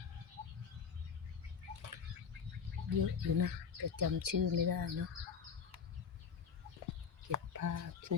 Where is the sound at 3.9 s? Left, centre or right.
Right.